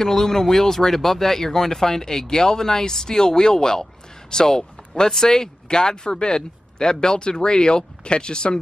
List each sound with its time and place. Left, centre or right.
0.0 s speech: centre; by 8.5 s left